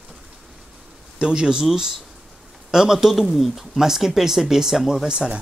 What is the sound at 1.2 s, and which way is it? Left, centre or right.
Speech, centre.